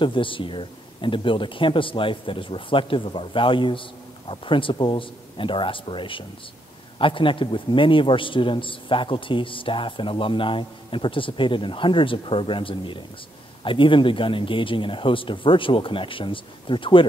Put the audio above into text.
Of this year and to build a campus life that is reflective of our values, our principles, and our aspirations. I've connected with many of our students, faculty, staff, and alumni, and participated in hundreds of programs and meetings. I've even begun engaging in a host of virtual connections through Twitter.